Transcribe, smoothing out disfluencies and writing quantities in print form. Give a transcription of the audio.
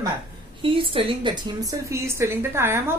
Man. He is telling that himself, he is telling that I am a